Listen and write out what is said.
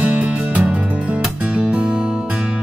(no speech)